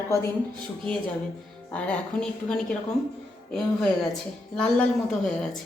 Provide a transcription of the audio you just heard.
কদিন শুকিয়ে যাবে। আর এখনই একটুখানি কীরকম এ হয়ে গেছে, লাল লাল মতো হয়ে গেছে।